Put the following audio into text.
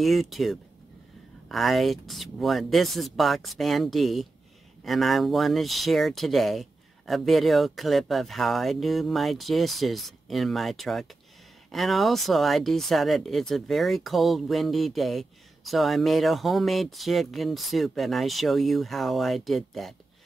YouTube. This is Boxvan D, and I want to share today a video clip of how I do my dishes in my truck. And also I decided it's a very cold, windy day, so I made a homemade chicken soup, and I show you how I did that.